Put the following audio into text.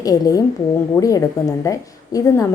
ഇലയും പൂവും കൂടി എടുക്കുന്നുണ്ട്. ഇത്.